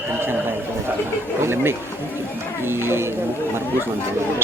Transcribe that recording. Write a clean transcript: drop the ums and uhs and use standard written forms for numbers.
Lemne i Markus wan.